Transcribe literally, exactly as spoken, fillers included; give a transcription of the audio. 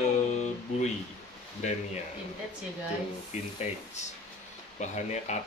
Tilbury brandnya. Vintage ya guys. Tuh, vintage. Bahannya.